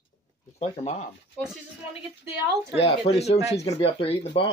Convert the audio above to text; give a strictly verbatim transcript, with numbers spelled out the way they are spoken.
It's like her mom. Well, she just wanted to get. They all trying to get through the Yeah, pretty soon she's gonna be up there eating the bone.